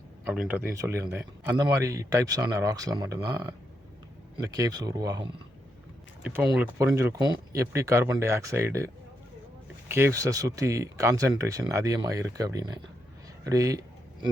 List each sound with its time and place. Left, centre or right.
0.3 s speech: centre
4.4 s speech: centre
9.9 s speech: centre